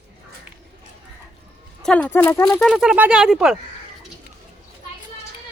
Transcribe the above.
चला चला चला चला चला, माझ्या आधी पळ.